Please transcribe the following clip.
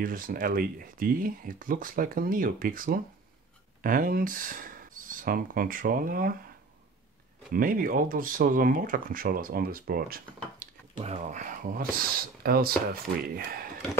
Here's an LED. It looks like a NeoPixel. And some controller. Maybe all those motor controllers on this board. Well, what else have we?